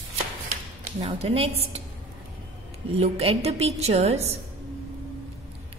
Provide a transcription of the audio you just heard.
Now the next, look at the pictures.